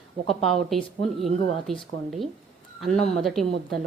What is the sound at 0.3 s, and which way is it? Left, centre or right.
A woman's voice, centre.